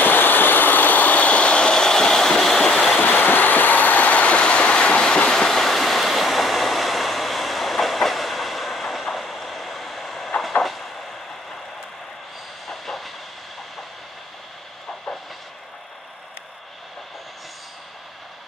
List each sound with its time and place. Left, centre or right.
0.0 s train: left; by 2.9 s centre
3.0 s vehicle: left
5.0 s train: centre
12.6 s train: centre